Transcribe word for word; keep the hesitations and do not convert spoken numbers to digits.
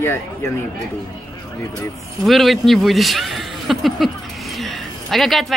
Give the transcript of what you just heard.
Я, я не буду выбрать. Вырвать не будешь. А какая твоя